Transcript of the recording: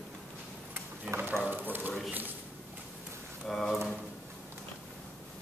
In a private corporation.